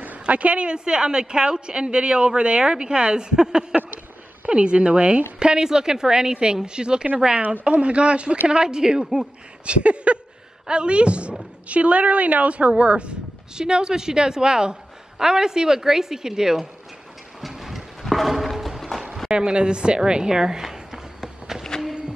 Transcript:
I can't even sit on the couch and video over there because Penny's in the way. Penny's looking for anything. She's looking around. Oh my gosh, what can I do? At least she literally knows her worth. She knows what she does well. I want to see what Gracie can do. I'm going to just sit right here.